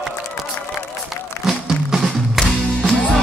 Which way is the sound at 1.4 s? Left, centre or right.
Centre.